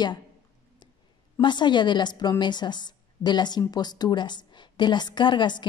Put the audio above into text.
Más allá de las promesas, de las imposturas, de las cargas que